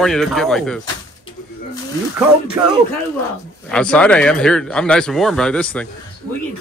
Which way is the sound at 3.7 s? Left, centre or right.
Centre.